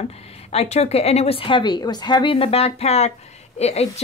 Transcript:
I took it, and it was heavy. It was heavy in the backpack.